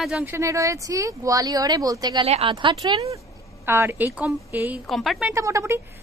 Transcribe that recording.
জংশনে রয়েছি গোয়ালিয়রে, বলতে গেলে আধা ট্রেন, আর এই কম্পার্টমেন্টটা মোটামুটি।